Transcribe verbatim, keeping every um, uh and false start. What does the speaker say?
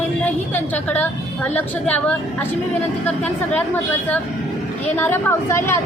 त्यांच्याकडं अ, लक्ष द्यावं अशी मी विनंती करते. आणि सगळ्यात महत्त्वाचं, येणाऱ्या पावसाळी.